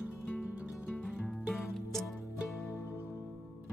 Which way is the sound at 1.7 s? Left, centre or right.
Centre.